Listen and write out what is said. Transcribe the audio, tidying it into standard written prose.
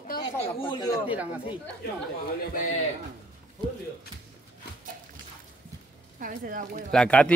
Julio. Tiran así. A veces da hueva. La Katy.